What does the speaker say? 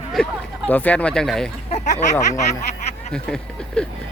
ตัวแฟนว่าจังไดโอ้หลอกงอนนะ